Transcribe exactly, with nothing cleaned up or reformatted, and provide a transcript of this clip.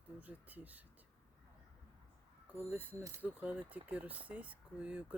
Дуже тішить. Колись ми слухали тільки російську і